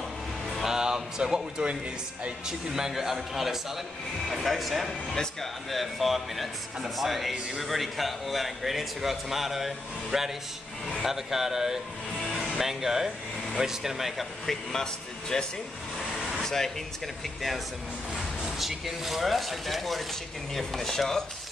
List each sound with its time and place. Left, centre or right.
0.6 s speech: centre
4.8 s speech: centre
5.7 s speech: centre
12.2 s music: centre
12.5 s speech: centre
14.4 s speech: centre
16.2 s air conditioning: centre
16.4 s speech: centre
17.2 s speech: centre
18.6 s speech: centre